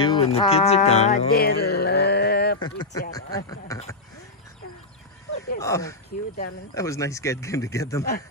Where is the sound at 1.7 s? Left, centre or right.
Left.